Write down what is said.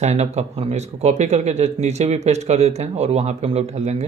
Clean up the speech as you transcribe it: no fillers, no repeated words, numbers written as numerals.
Sign up का form है। इसको कॉपी करके जस्ट नीचे भी पेस्ट कर देते हैं और वहाँ पे हम लोग डाल देंगे।